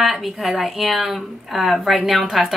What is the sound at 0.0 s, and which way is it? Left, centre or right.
A woman's voice, centre.